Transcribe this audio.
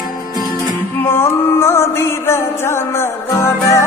Mon no dibe jana gore.